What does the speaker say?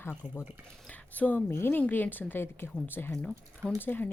ಹಾಕೋಬೋದು. So main ingredients ಅಂದರೆ ಇದಕ್ಕೆ ಹುಣಸೆಹಣ್ಣು. ಹುಣಸೆಹಣ್ಣು.